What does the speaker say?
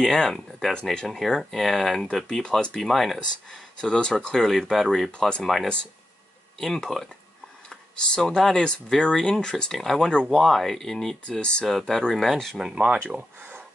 BM designation here, and the B plus, B minus. So those are clearly the battery plus and minus input. So that is very interesting. I wonder why it needs this battery management module.